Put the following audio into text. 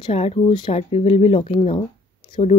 Chat, whose chat we will be locking now. So do.